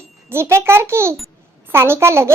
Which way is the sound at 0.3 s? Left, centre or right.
Right.